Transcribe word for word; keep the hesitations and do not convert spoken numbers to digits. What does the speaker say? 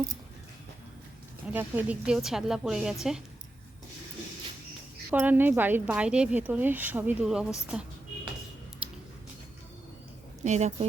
দেখো এদিক দিয়েও ছ্যাদলা পড়ে গেছে, করার নেই, বাড়ির বাইরে ভেতরে সবই দুরবস্থা। এই দেখো।